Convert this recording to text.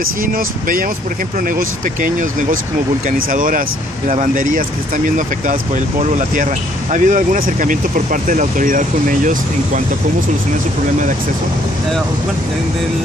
Vecinos, veíamos por ejemplo negocios pequeños, negocios como vulcanizadoras, lavanderías que se están viendo afectadas por el polvo, la tierra. ¿Ha habido algún acercamiento por parte de la autoridad con ellos en cuanto a cómo solucionar su problema de acceso? Bueno, en el